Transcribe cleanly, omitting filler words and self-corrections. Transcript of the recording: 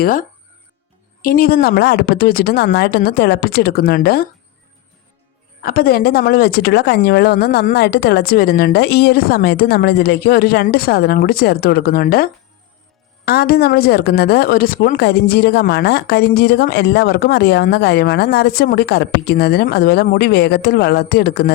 ഇനി ഇത് നമ്മൾ അടുപ്പത്ത് വെച്ചിട്ട് നന്നായിട്ടൊന്ന് തിളപ്പിച്ചെടുക്കുന്നുണ്ട്. അപ്പോൾ ഇതേണ്ട നമ്മൾ വെച്ചിട്ടുള്ള കഞ്ഞിവെള്ളം ഒന്ന് നന്നായിട്ട് തിളച്ച് വരുന്നുണ്ട്. ഈ ഒരു സമയത്ത് നമ്മളിതിലേക്ക് ഒരു 2 സാധനം കൂടി ചേർത്ത് കൊടുക്കുന്നുണ്ട്. ആദ്യം നമ്മൾ ചേർക്കുന്നത് ഒരു സ്പൂൺ കരിഞ്ജീരകമാണ്. കരിഞ്ജീരകം എല്ലാവർക്കും അറിയാവുന്ന കാര്യമാണ്. നരച്ച മുടി കറുപ്പിക്കുന്നതിനും അതുപോലെ മുടി വേഗത്തിൽ വളർത്തിയെടുക്കുന്നതിനും.